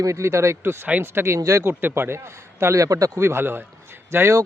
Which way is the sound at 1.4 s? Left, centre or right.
Right.